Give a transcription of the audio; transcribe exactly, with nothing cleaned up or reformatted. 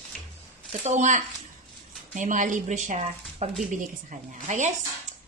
Totoo nga, may mga libre siya pag bibili ka sa kanya. Okay guys?